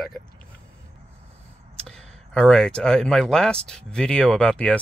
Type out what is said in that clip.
All right, in my last video about the